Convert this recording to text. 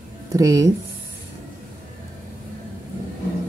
3.